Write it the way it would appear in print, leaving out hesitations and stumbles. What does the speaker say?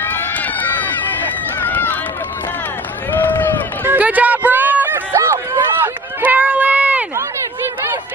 Good job, Brooke! Carolyn!